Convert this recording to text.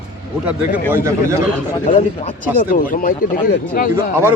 ভোটারদেরকে ভয় দেখানো যাবে না। আরে আমি পাচ্ছি না তো, সব মাইকে ঢেকে যাচ্ছে। কিন্তু আবার।